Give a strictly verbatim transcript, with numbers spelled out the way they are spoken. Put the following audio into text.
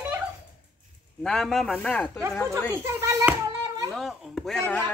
Nada, mamá, nada. Estoy rajando Yo escucho que leña. usted va lero, lero, ¿eh? No, voy a rajar.